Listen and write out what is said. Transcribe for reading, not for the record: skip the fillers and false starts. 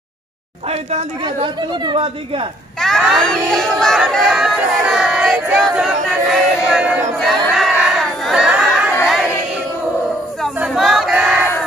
Ayo tangan tiga, 1, 2, 3. Kami keluarga besar Tejo Mengucapkan selamat Hari Ibu. Semoga.